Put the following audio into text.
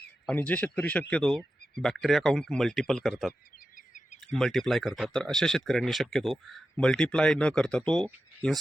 आणि जे शेतकरी शक्यतो bacteria count multiple करतात, मल्टिप्लाय करतात, तर अशा शेतकऱ्यांनी शक्यतो मल्टिप्लाय न करता तो.